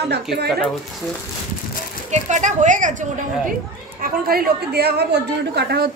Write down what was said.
Cake কাটা হচ্ছে, cake কাটা হয়ে গেছে মোটামুটি, এখন খালি লোককে দেওয়া হবে, ওর জন্য একটু কাটা হচ্ছে।